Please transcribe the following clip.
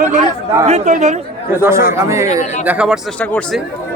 দর্শক, আমি দেখাবার চেষ্টা করছি।